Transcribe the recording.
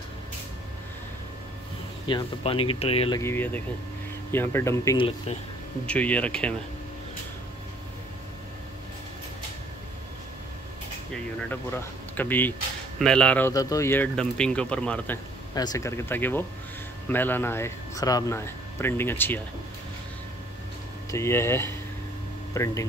यहाँ पे पानी की ट्रे लगी हुई है, देखें। यहाँ पे डंपिंग लगते हैं जो ये रखे हुए हैं। ये यूनिट है पूरा। कभी मैला आ रहा होता तो ये डंपिंग के ऊपर मारते हैं ऐसे करके, ताकि वो मैला ना आए, ख़राब ना आए, प्रिंटिंग अच्छी आए। तो ये है प्रिंटिंग।